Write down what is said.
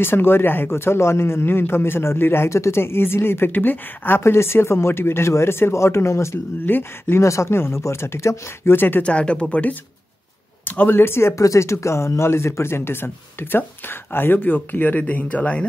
गरिरहेको छ, learning new इन्फर्मेसनहरू लिइरहेको छ, त्यो चाहिँ इजिली, इफेक्टिभली आफैले सेल्फ मोटिभेटेड भएर सेल्फ अटोनोमसली लिन सक्ने हुनुपर्छ, ठिक छ। यो चाहिँ त्यो चारवटा प्रोपर्टिज। अब let's see approaches to knowledge representation, ठिक छ। I hope यो क्लियरै देखिन्छ होला, होइन?